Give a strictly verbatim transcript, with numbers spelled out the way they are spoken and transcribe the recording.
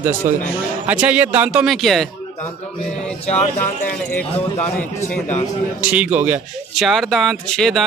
दस हो गया। अच्छा, ये दांतों में क्या है? दांतों में चार दांत हैं, एक दो दाने छह दांत। ठीक हो गया, चार दांत, छह दांत।